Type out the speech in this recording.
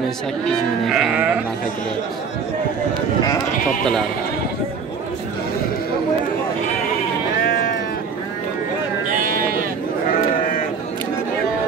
800 mingdan kam bir narx aytilyapti. Kattalari.